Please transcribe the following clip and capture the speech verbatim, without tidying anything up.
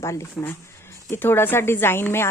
बार लिखना है। ये थोड़ा सा डिजाइन में।